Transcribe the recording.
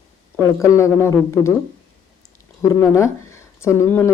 ಒಳಕಲ್ನಾಗನ ರುಬ್ಬೋದು ಹೂರ್ಣನ. So ನಿಮ್ಮ.